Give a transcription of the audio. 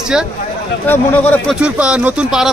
মনে করো প্রচুর নতুন পায়রা।